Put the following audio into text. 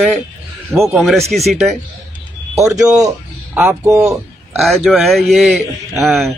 है वो कांग्रेस की सीट है और जो आपको जो है ये।